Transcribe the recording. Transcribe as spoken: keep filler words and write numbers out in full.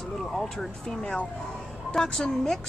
A little altered female dachshund mix.